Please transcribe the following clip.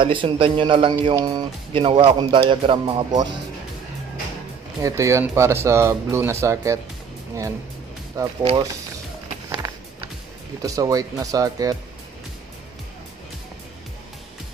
Sundan nyo na lang yung ginawa kong diagram mga boss. Ito yun para sa blue na socket. Ayan. Tapos dito sa white na socket.